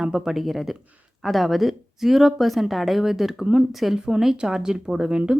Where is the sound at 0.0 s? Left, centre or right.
Centre.